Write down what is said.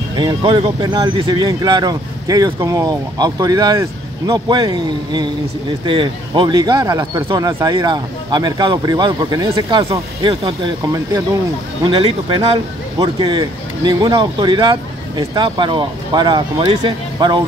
En el Código Penal dice bien claro que ellos como autoridades no pueden obligar a las personas a ir a mercado privado, porque en ese caso ellos están cometiendo un delito penal, porque ninguna autoridad está para, como dice, para